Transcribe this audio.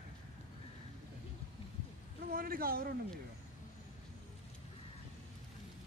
മോനൊരു കവറുണ്ടെന്ന്.